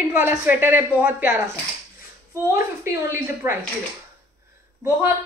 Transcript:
वाला स्वेटर है, बहुत प्यारा सा, 450 only the price. ये बहुत।